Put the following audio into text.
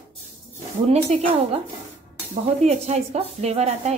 भूनने से क्या होगा, बहुत ही अच्छा इसका फ्लेवर आता है।